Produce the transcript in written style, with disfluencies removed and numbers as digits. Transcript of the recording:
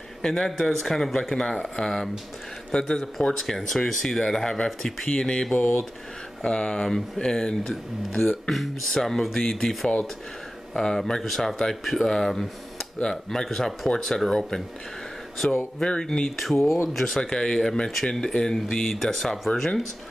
And that does kind of like that does a port scan. So you see that I have FTP enabled, and the some of the default Microsoft ports that are open. So very neat tool, just like I mentioned in the desktop versions.